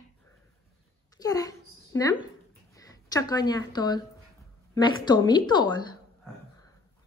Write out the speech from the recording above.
Gyere! Nem? Csak anyától. Meg Tomitól?